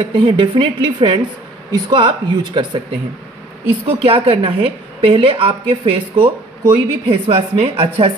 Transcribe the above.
सकते हैं। Definitely friends इसको आप यूज कर सकते हैं। इसको क्या करना है, पहले आपके फेस को कोई भी फेस वॉश में अच्छा।